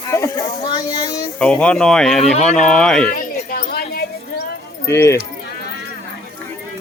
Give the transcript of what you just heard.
เขาห่อน้อย อันนี้ห่อน้อย ที่